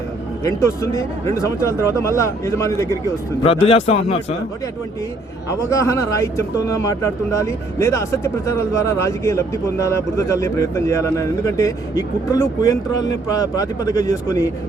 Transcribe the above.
Rent వస్తుంది, 2 సంవత్సరాల తర్వాత మళ్ళీ యజమాని దగ్గరికి వస్తుంది. రద్దు చేస్తామంటున్నారు సార్. కాబట్టి అటువంటి అవగాహన రాహిత్యంతో మాట్లాడుతుండాలి, లేదా అసత్య ప్రచారాల ద్వారా రాజకీయ లబ్ధి పొందాలా, బురద చల్లే ప్రయత్నం చేయాలన్న. ఎందుకంటే ఈ కుట్రలు కుయంత్రాలని ప్రాతిపదిక చేసుకొని.